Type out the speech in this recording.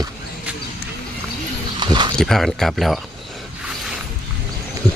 สิพากันกลับแล้ว